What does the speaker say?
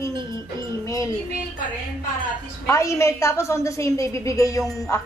Email. Email pa rin para at least Ah, email. Tapos on the same day, bibigay yung